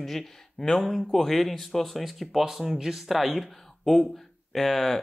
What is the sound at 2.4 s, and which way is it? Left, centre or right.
Speech, centre.